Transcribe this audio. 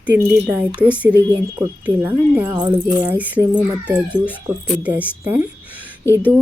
ತಿಂದಿದ್ದಾಯಿತು. ಸಿರಿಗೆ ಏನು ಕೊಟ್ಟಿಲ್ಲ, ಅವಳಿಗೆ ಐಸ್ ಕ್ರೀಮು ಮತ್ತು ಜ್ಯೂಸ್ ಕೊಟ್ಟಿದ್ದೆ ಅಷ್ಟೇ. ಇದು.